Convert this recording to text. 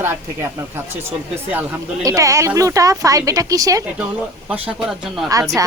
আগ থেকে আপনার খাচ্ছে, চলতেছে আলহামদুলিল্লাহ। এটা অ্যালগ্লুটা 5, এটা কিসের? এটা হলো ফর্সা করার জন্য। আচ্ছা।